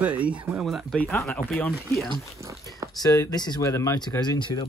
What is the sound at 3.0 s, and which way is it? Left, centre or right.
Speech, centre.